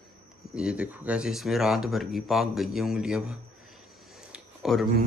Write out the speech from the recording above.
ये देखो कैसे इसमें रात भर की पाक गई है उंगली अब। और।